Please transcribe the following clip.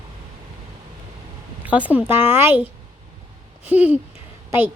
เขาสุ่มตาย ไป